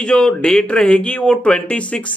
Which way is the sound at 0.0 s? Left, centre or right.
Centre.